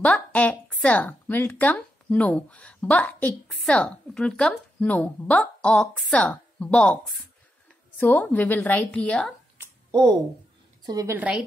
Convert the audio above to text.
B X, will it come? No. B X, it will come? No. B ox, box. So we will write here O. So we will write.